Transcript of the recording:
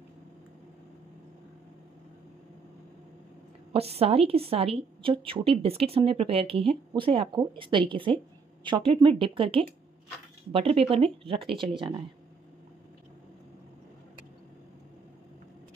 और सारी की सारी जो छोटी बिस्किट्स हमने प्रिपेयर की हैं उसे आपको इस तरीके से चॉकलेट में डिप करके बटर पेपर में रखते चले जाना है।